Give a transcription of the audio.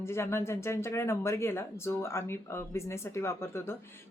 म्हणजे ज्यांना ज्यांच्या ज्यांच्याकडे नंबर गेला जो आम्ही बिझनेससाठी वापरत होतो.